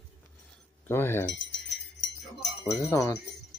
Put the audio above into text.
Go ahead. Put it on.